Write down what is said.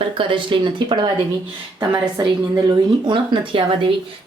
પર કરચલી નથી પડવા દેવી, તમારા શરીરની અંદર લોહીની ઉણપ નથી આવવા દેવી.